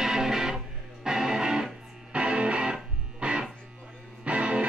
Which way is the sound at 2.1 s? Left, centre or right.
Right.